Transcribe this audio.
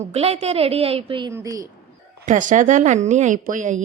ముగ్గులైతే ready అయిపోయింది. ప్రసాదాలు అన్నీ అయిపోయాయి.